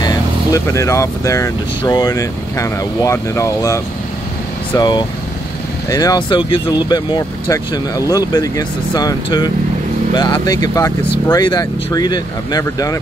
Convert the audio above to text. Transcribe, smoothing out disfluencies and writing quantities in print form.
And flipping it off of there and destroying it and kind of wadding it all up. And it also gives a little bit more protection, a little bit against the sun too. But I think if I could spray that and treat it, I've never done it.